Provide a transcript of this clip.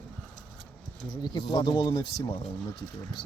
Дуже які плани? Задоволений всіма, не тільки.